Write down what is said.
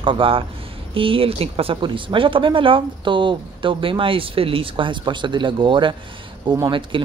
Escovar. E ele tem que passar por isso. Mas já tá bem melhor, tô bem mais feliz com a resposta dele agora. O momento que ele